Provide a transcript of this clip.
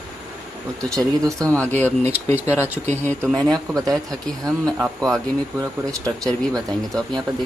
तो चलिए दोस्तों, हम आगे अब नेक्स्ट पेज पर आ चुके हैं। तो मैंने आपको बताया था कि हम आपको आगे में पूरा पूरा स्ट्रक्चर भी बताएंगे। तो आप यहाँ पर देख।